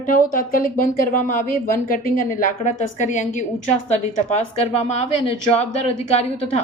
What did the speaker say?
ભઠ્ઠાઓ તાત્કાલિક બંધ કરવામાં આવે, વન કટિંગ અને લાકડા તસ્કરી અંગે ઊંચા સ્તરની તપાસ કરવામાં આવે અને જવાબદાર અધિકારીઓ તથા